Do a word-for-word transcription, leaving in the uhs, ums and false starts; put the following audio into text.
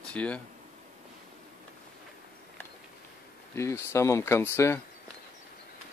Те. И в самом конце.